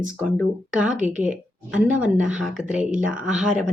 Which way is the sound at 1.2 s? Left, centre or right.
Centre.